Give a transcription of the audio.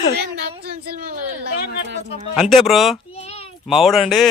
అంతే బ్రో, మా వాడండి.